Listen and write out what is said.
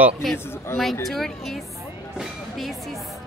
Okay, my tour is, this is.